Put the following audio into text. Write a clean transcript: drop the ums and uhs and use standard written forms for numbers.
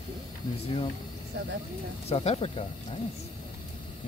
Museum. South Africa. South Africa. Nice.